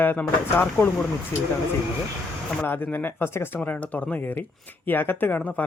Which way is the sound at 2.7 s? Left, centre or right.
Left.